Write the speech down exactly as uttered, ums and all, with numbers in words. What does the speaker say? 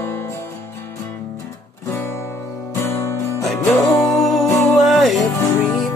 I know I have dreamed.